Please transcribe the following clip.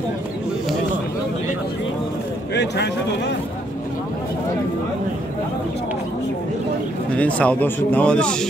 Ин савдо шуд 96.